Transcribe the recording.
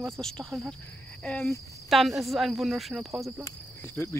Was das Stacheln hat, dann ist es ein wunderschöner Pauseplatz. Ich würde mich